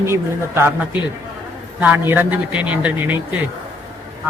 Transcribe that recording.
விழுந்த தருணத்தில் நான் இறந்து விட்டேன் என்று நினைத்து.